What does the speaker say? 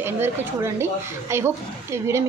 End వరకు చూడండి. I hope ఈ వీడియో.